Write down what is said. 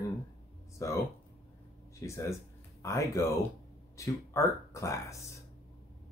So she says, I go to art class.